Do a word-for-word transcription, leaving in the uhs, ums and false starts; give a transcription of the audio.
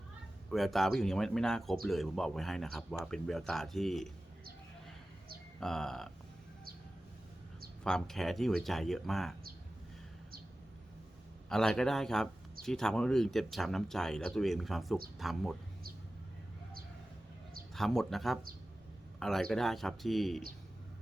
แววตาผู้หญิงยังไม่ไม่น่าคบเลย ผมบอกไว้ให้นะครับ ว่าเป็นแววตาที่ เอ่อ ความแค้นที่หัวใจเยอะมาก อะไรก็ได้ครับ ที่ทำให้คนอื่นเจ็บช้ำน้ำใจ แล้วตัวเองมีความสุขทำหมด ทำหมดนะครับ อะไรก็ได้ครับที่